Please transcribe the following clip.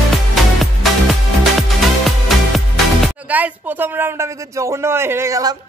তো গাইস প্রথম রাউন্ড আমি খুব জঘন্যভাবে হেরে গেলাম।